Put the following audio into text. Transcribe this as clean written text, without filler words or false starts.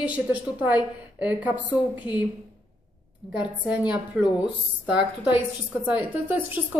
Się też tutaj kapsułki Garcinia Plus, tak, tutaj jest wszystko, to jest wszystko.